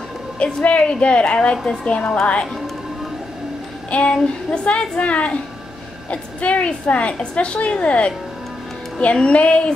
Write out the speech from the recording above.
It's very good. I like this game a lot. And besides that, it's very fun, especially the amazing.